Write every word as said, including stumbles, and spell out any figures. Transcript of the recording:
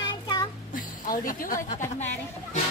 Ờ đi trước đi, canh ma đi.